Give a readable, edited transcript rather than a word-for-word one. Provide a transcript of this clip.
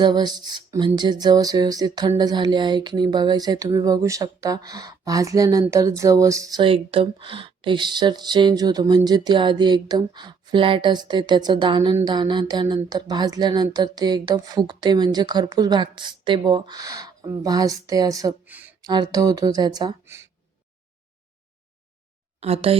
जवस म्हणजे जवस व्यवस्थित थंड झाले आहे की नाही बघायचं आहे. तुम्ही बघू शकता, भाजल्यानंतर जवसचं एकदम टेक्स्चर चेंज होतं, म्हणजे ती आधी एकदम फ्लॅट असते, त्याचं दाणं दाणा, त्यानंतर भाजल्यानंतर ते एकदम फुगते, म्हणजे खरपूस भाजते भाजते असं अर्थ होतो त्याचा. आता.